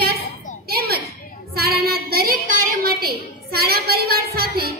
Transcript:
તેમજ શાળાના દરેક કાર્ય માટે શાળા પરિવાર સાથે.